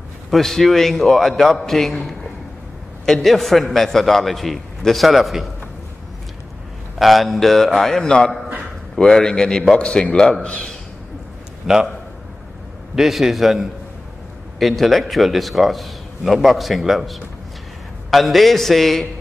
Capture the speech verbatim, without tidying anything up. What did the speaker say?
Pursuing or adopting a different methodology, the Salafi. And uh, I am not wearing any boxing gloves. No. This is an intellectual discourse, no boxing gloves. And they say